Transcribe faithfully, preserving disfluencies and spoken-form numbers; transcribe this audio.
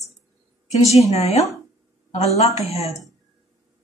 كنجي هنايا غنلاقي هذا.